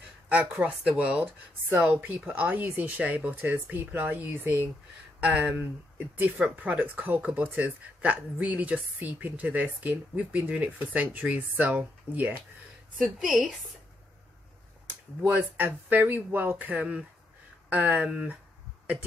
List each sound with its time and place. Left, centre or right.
0.3 s a woman's voice: centre
13.0 s a woman's voice: centre
15.2 s a woman's voice: right